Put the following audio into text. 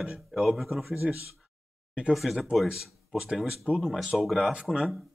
É óbvio que eu não fiz isso. O que que eu fiz depois? Postei um estudo, mas só o gráfico, né?